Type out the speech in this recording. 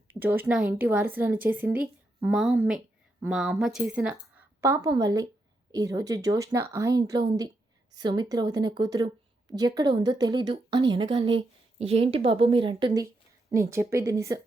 జ్యోత్స్న ఇంటి వారసులను చేసింది మా అమ్మే. మా అమ్మ చేసిన పాపం వల్లే ఈరోజు జ్యోత్స్న ఆ ఇంట్లో ఉంది. సుమిత్ర వదిన కూతురు ఎక్కడ ఉందో తెలీదు అని అనగానే, ఏంటి బాబు మీరంటుంది? నేను చెప్పేది నిజం.